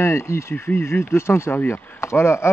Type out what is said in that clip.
Il suffit juste de s'en servir. Voilà.